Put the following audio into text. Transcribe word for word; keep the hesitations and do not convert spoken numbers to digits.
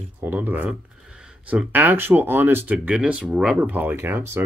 Hold on to that. Some actual honest to goodness rubber polycaps.